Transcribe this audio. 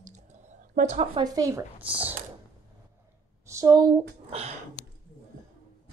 My top 5 favorites. So,